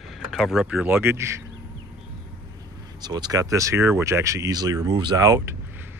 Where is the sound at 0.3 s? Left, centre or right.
Centre.